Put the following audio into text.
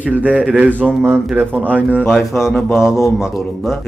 Şekilde televizyonla telefon aynı Wi-Fi ağına bağlı olmak zorunda.